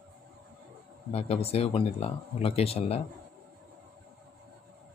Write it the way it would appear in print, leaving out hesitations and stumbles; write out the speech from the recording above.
பேக்கப்பை save பண்ணிடலாம் ஒரு லொக்கேஷனில்.